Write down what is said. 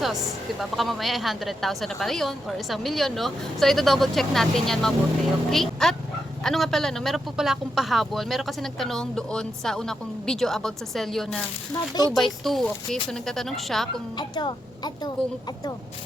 Diba? Baka mamaya 100,000 na pala yun or isang milyon, no? So, ito double check natin yan mabuti, okay? At ano nga pala, no? Meron po pala akong pahabol. Meron kasi nagtanong doon sa una kong video about sa selyo ng 2x2, okay? So, nagtatanong siya kung Ato, ato, ato.